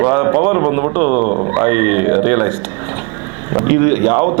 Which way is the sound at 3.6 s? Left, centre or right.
Right.